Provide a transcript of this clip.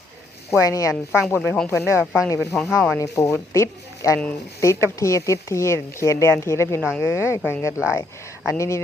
กล้วยนี่อันฝั่งพุ่นเป็นของเพิ่นเด้อฝั่งนี้เป็นของเฮาอันนี้ปลูกติดกับที่ติดที่เขตแดนที่เลยพี่น้องเอ้ยข่อยเงิดหลายอันนี้